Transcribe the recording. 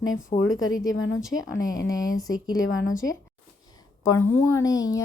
Fold કરી દેવાનો છે અને એને શેકી લેવાનો છે. પણ હું આને અહીંયા